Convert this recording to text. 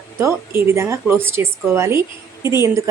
తో ఈ విధంగా క్లోజ్ చేసుకోవాలి. ఇది ఎందుకు?